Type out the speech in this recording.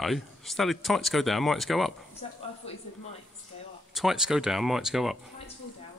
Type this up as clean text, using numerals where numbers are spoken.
No, Standard tights go down, mites go up. I thought you said mites go up. Tights go down, mites go up. Tights fall down.